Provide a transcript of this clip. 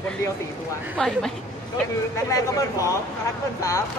คนเดียวสี่ตัว ไหวไหม ก็คือแรกๆก็เบิ้ลสองสักพักเบิ้ลสาม